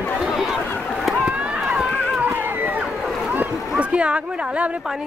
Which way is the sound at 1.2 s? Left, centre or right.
Centre.